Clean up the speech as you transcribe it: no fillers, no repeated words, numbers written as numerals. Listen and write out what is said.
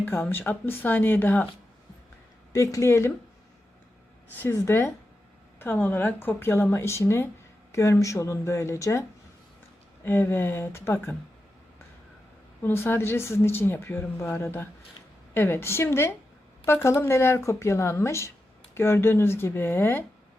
Kalmış. 60 saniye daha bekleyelim. Siz de tam olarak kopyalama işini görmüş olun böylece. Evet, bakın. Bunu sadece sizin için yapıyorum bu arada. Evet, şimdi bakalım neler kopyalanmış. Gördüğünüz gibi.